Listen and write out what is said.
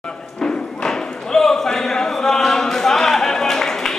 बोलो साईं राम साहेब।